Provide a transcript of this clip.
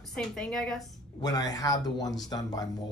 Same thing, I guess. When I had the ones done by